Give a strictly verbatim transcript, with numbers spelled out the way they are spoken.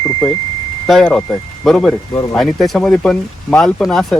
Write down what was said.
रुपये तयार होत आहे, बरोबर आहे? बरोबर. आणि त्याच्यामध्ये पण माल पण असा.